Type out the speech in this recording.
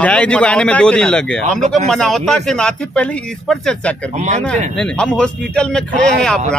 विधायक जी को आने में 2 दिन लग गया। हम लोग मानवता के नाते पहले इस पर चर्चा करनी है ना। नहीं। हम हॉस्पिटल में खड़े हैं, आप।